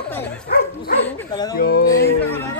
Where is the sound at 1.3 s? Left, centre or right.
Centre.